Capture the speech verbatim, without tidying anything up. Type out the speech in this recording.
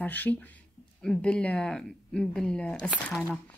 شي بال بالسخانه.